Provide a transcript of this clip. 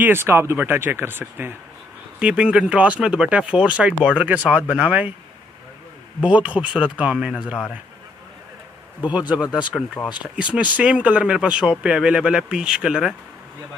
ये इसका आप दुपट्टा चेक कर सकते हैं। टीपिंग कंट्रास्ट में दुपट्टा है, four side border के साथ बना हुआ है। बहुत खूबसूरत काम में नज़र आ रहा है, बहुत ज़बरदस्त कंट्रास्ट है। इसमें सेम कलर मेरे पास शॉप पे अवेलेबल है, पीच कलर है।